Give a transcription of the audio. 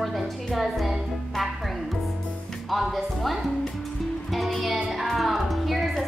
More than 2 dozen macaroons on this one. And then here's a